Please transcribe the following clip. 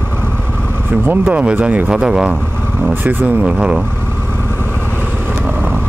지금 혼다 매장에 가다가 시승을 하러.